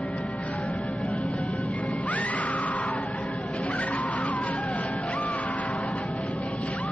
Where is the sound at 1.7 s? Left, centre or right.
Left.